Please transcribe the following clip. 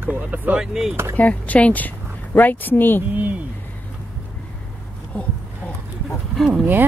Right knee. Here, change. Right knee. Oh, yeah.